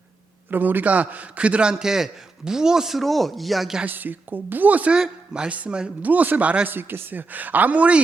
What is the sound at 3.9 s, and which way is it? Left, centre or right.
A woman's voice, right.